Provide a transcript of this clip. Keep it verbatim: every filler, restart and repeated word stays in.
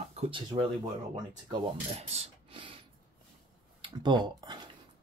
Which is really where I wanted to go on this. But